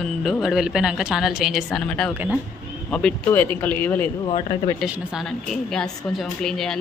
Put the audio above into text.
వాడు వెళ్ళిపోయినాక channel change చేస్తాను అనమాట, ఓకేనా. మా బిట్టు అయితే ఇంకా లేవలేదు. వాటర్ అయితే పెట్టేసిన స్నానానికి, గ్యాస్ కొంచెం క్లీన్ చేయాలి.